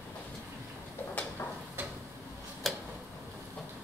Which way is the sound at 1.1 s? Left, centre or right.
Left.